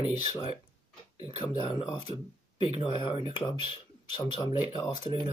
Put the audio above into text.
Like, come down after big night out in the clubs, sometime late that afternoon.